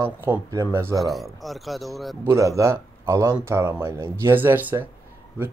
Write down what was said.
Komple mezar Yani alanı. arkaya doğru hep Burada alan taramayla gezerse.